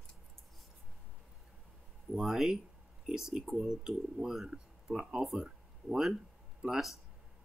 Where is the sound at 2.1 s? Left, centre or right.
Centre.